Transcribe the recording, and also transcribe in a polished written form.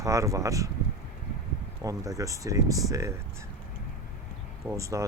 Kar var. Onu da göstereyim size. Evet. Bozdağ.